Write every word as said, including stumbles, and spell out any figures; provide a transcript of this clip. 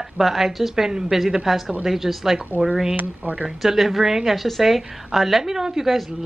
But I've just been busy the past couple days, just like ordering, ordering, delivering, I should say. Uh, let me know if you guys